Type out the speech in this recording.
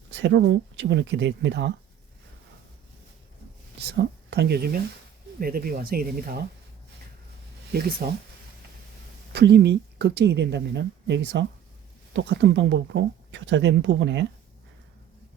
세로로 집어넣게 됩니다. 그래서 당겨주면 매듭이 완성이 됩니다. 여기서 풀림이 걱정이 된다면 여기서 똑같은 방법으로 교차된 부분에.